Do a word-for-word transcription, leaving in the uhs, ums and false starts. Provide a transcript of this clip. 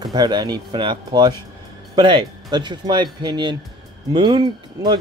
Compared to any FNAF plush. But hey, that's just my opinion. Moon looks.